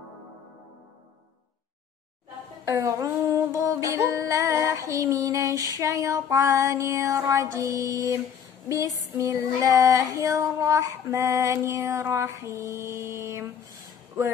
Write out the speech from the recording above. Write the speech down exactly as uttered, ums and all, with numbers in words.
A'udzu billahi minasyaitonir rajim. Bismillahirrahmanirrahim.